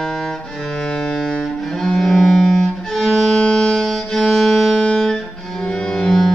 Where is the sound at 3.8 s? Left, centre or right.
Centre.